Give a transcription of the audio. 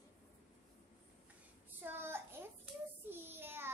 So if you see